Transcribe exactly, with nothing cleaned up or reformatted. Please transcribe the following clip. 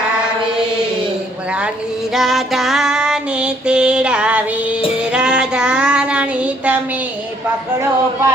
રાની રાધાને તેડાવે, રાધા રાણી તમે પકડો.